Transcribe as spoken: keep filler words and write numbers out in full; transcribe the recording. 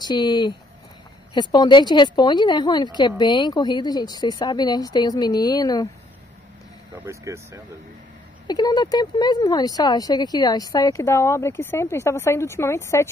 Responder, a gente responde, né, Rony? Porque é bem corrido, gente. Vocês sabem, né? A gente tem os meninos. Acaba esquecendo ali. É que não dá tempo mesmo, Rony. Só chega aqui, ó, a gente sai aqui da obra aqui sempre. A gente tava saindo ultimamente sete.